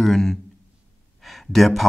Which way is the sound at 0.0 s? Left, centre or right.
Centre.